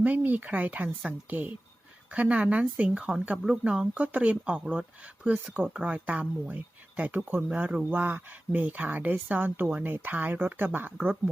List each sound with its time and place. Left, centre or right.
0.0 s speech: right